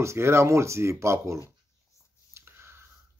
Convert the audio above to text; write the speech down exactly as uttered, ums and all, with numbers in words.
Că era mulți pe acolo.